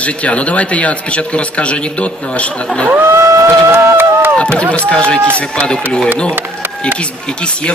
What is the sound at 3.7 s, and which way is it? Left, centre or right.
Run, right.